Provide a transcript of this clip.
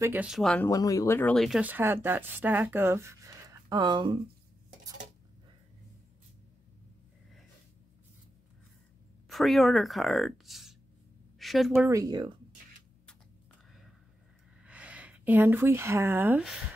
Biggest one when we literally just had that stack of pre-order cards should worry you. And we have